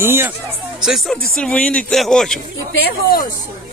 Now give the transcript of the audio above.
Vocês estão distribuindo ipê roxo? Ipê roxo.